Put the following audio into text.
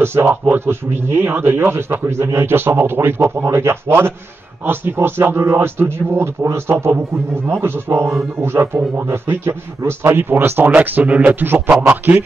C'est rare pour être souligné, hein, d'ailleurs. J'espère que les Américains s'en mordront les doigts pendant la guerre froide. En ce qui concerne le reste du monde, pour l'instant, pas beaucoup de mouvements, que ce soit au Japon ou en Afrique. L'Australie, pour l'instant, l'Axe ne l'a toujours pas remarqué.